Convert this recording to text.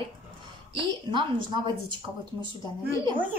И нам нужна водичка. Вот мы сюда налили.